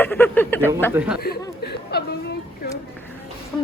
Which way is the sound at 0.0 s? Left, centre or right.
Centre.